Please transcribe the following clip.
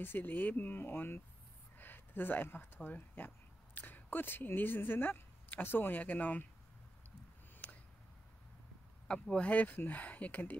Wie sie leben und das ist einfach toll, ja. Gut, in diesem Sinne. Ach so, ja genau. Apropos helfen, ihr kennt